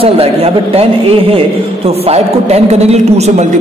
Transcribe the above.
चल रहा है कि यहाँ पे 10a है तो 5 को 10 करने के लिए 2 से मल्टीप्लाई।